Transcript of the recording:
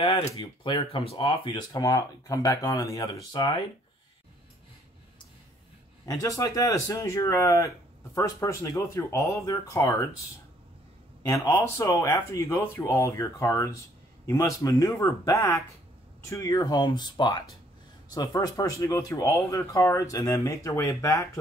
If your player comes off, you just come back on the other side. And just like that, as soon as you're the first person to go through all of their cards, and also after you go through all of your cards, you must maneuver back to your home spot. So the first person to go through all of their cards and then make their way back to